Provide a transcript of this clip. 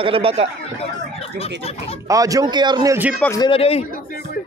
Kanang bata. Junkie Arnel G-Pax din na day.